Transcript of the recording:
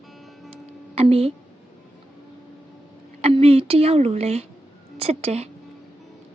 အမေအမေတယောက်လိုလဲချစ်တယ်။